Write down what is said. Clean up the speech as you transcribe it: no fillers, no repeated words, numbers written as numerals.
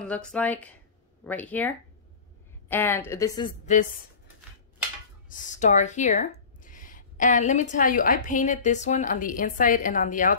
Looks like right here. And this is this star here. And let me tell you, I painted this one on the inside and on the outside.